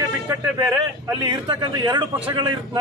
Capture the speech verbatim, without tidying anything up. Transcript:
ಬಿಕ್ಕಟ್ಟೆ ಬೇರೆ, ಅಲ್ಲಿ ಇರ್ತಕ್ಕಂಥ ಎರಡು ಪಕ್ಷಗಳ.